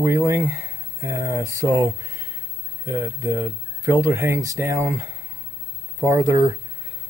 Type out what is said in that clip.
Wheeling, so the filter hangs down farther.